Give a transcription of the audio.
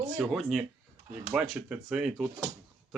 Сьогодні, як бачите, цей тут.